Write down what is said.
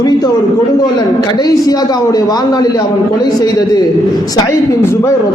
துடித்த ஒரு கொடுங்கோலன். கடைசியாக அவனுடைய வாழ்நாளிலே அவன் கொலை செய்தது சயீத் பின் ஜுபைர்.